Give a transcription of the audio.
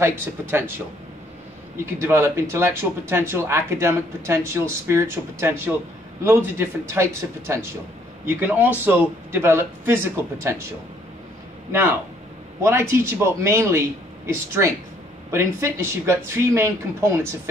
Types of potential. You can develop intellectual potential, academic potential, spiritual potential, loads of different types of potential. You can also develop physical potential. Now, what I teach about mainly is strength, but in fitness you've got three main components of